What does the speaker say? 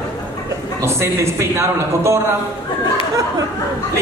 No sé, despeinaron la cotorra. Le